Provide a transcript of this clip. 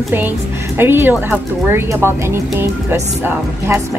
Things. I really don't have to worry about anything because he has my